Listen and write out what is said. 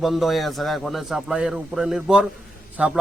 বন্ধ হয়ে গেছে, এখন সাপ্লাইয়ের উপরে নির্ভর। সাপ্লাই।